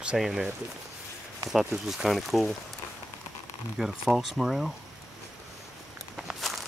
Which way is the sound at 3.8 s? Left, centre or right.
Centre.